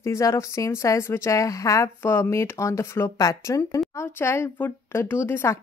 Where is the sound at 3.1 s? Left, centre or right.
Left.